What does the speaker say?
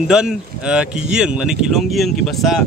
Don ki ïing lane ki longïing kiba sah.